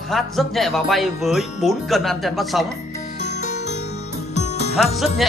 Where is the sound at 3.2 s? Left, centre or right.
Left.